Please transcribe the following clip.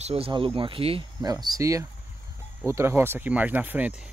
Pessoas alugam aqui melancia. Outra roça aqui mais na frente.